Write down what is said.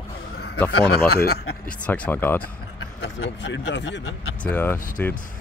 Da vorne, warte, ich zeig's mal grad. Das überhaupt stehen darf hier, ne? Der steht.